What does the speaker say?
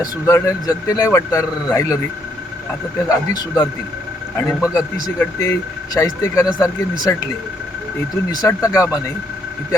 सुधारण्या जनतेलाही वाटतं राहिलं रे, आता ते अधिक सुधारतील. आणि मग अतिशय ते शाहिस्तेखानासारखे निसटले, इथून निसटता कामा नये. इथे.